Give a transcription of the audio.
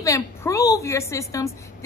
Improve your systems.